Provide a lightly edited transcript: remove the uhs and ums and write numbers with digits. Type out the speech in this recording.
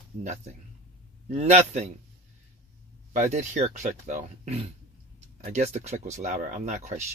Nothing. Nothing. But I did hear a click though. I guess the click was louder. I'm not quite sure.